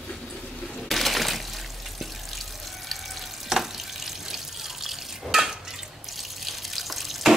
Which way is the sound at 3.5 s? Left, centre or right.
Centre.